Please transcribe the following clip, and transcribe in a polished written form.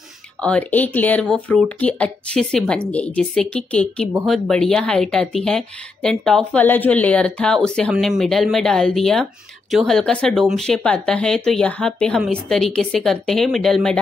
और एक लेयर वो फ्रूट की अच्छे से बन गई, जिससे कि केक की बहुत बढ़िया हाइट आती है। Then top वाला जो लेयर था उसे हमने मिडल में डाल दिया, जो हल्का सा डोम शेप आता है। तो यहाँ पे हम इस तरीके से करते हैं, मिडल में।